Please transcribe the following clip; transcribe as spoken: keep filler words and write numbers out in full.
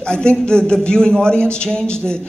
I think the, the viewing audience changed. The,